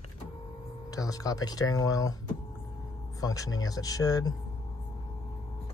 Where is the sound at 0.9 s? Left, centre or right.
Centre.